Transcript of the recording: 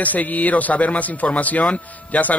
Seguir o saber más información, ya sabe.